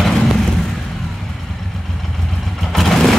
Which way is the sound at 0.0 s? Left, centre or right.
Centre.